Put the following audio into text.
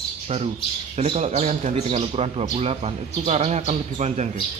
baru. Jadi kalau kalian ganti dengan ukuran 28 itu karangnya akan lebih panjang guys.